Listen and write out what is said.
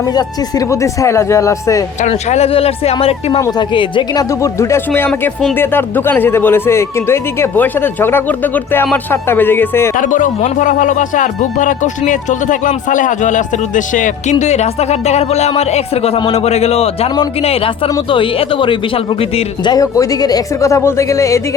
আমি যাচ্ছি শ্রীপতি সাইলা জুয়েলার্সে, কারণ সাইলা জুয়েলার্সে আমার একটি মামু থাকে, যে কিনা দুপুর 2টার সময় আমাকে ফোন দিয়ে তার দোকানে যেতে বলেছে। কিন্তু এইদিকে বউয়ের সাথে ঝগড়া করতে করতে আমার 7টা বেজে গেছে। তারপরও মন ভরা ভালোবাসা আর বুক ভরা কষ্ট নিয়ে চলতে থাকলাম সালেহা জুয়েলার্সের উদ্দেশ্যে। কিন্তু এই রাস্তাঘাট দেখার ফলে আমার এক্স এর কথা মনে পড়ে গেল, যার মন কিনা এই রাস্তার মতোই এত বড় বিশাল প্রকৃতির। যাই হোক, ওইদিকের এক্স এর কথা বলতে গেলে এদিকে।